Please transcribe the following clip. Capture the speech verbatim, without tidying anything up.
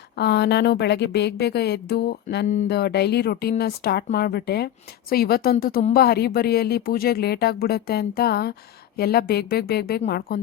ನಾನು ಬೆಳಗ್ಗೆ ಬೇಗ ಬೇಗ ಎದ್ದು ನಂದು ಡೈಲಿ ರೊಟೀನ್ನ ಸ್ಟಾರ್ಟ್ ಮಾಡಿಬಿಟ್ಟೆ. ಸೊ ಇವತ್ತಂತೂ ತುಂಬ ಹರಿಬರಿಯಲ್ಲಿ ಪೂಜೆಗೆ ಲೇಟ್ ಆಗಿಬಿಡುತ್ತೆ ಅಂತ ಎಲ್ಲ ಬೇಗ ಬೇಗ ಬೇಗ ಬೇಗ ಮಾಡ್ಕೊತಾ.